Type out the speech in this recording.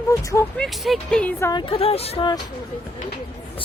Bu çok yüksekteyiz arkadaşlar.